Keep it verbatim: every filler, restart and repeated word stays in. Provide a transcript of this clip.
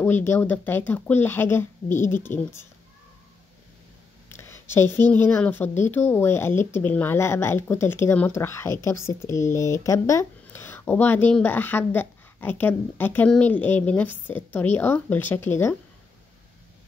والجودة بتاعتها، كل حاجة بايدك انتي. شايفين هنا أنا فضيته وقلبت بالمعلقه بقى الكتل كده مطرح كبسة الكبه، وبعدين بقى هبدأ أكب أكمل بنفس الطريقة بالشكل ده.